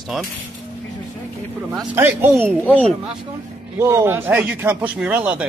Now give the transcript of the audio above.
Time. Excuse me, sir. Can you put a mask on? Hey, oh, oh. Put a mask on? Whoa, hey, you can't push me around like that.